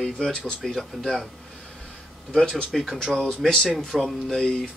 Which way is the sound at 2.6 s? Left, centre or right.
Centre.